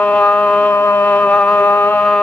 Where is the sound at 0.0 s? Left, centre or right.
Left.